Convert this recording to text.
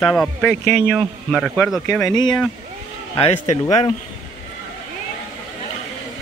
Estaba pequeño, me recuerdo que venía a este lugar.